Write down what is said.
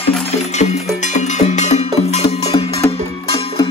(no speech)